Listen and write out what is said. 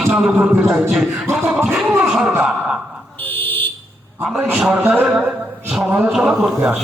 চালু করতে চাইছে, কত ঘৃণ্য সরকার। আমরা এই সরকারের সমালোচনা করতে আসি।